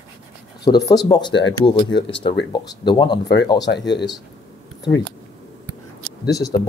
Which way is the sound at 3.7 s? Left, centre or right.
Left.